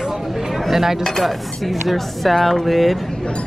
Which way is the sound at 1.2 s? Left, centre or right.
Centre.